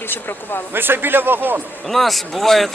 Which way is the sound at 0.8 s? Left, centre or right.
Right.